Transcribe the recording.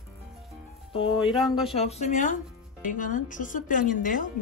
또 이러한 것이 없으면 이거는 주스병인데요.